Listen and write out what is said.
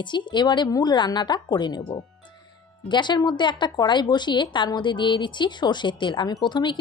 এবারে মূল রান্নাটা করে নেব। গ্যাসের মধ্যে একটা কড়াই বসিয়ে তার মধ্যে দিয়ে দিচ্ছি সর্ষের তেল। আমি প্রথমেই।